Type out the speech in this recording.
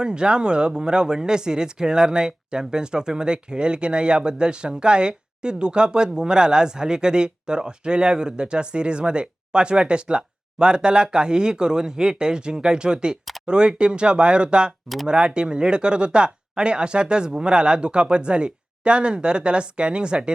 पण ज्यामुळं Bumrah one day series खेळणार नाही, चॅम्पियन्स ट्रॉफीमध्ये खेळेल की नाही याबद्दल शंका आहे. ती दुखापत बुमराला झाली कधी? तर ऑस्ट्रेलिया विरुद्धच्या सिरीजमध्ये पाचव्या टेस्टला. भारताला काहीही करून ही टेस्ट जिंकायची होती. रोहित टीमच्या बाहेर होता, बुमरा टीम लीड करत होता आणि अशातच बुमराला दुखापत झाली. त्यानंतर त्याला स्कॅनिंगसाठी.